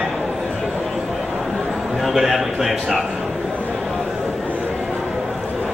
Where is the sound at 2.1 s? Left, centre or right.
Centre.